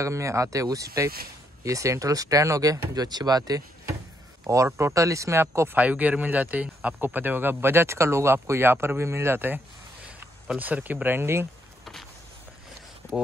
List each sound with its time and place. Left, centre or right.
0.0 s speech: right
2.9 s speech: right
4.6 s speech: right
5.8 s speech: right
10.6 s speech: right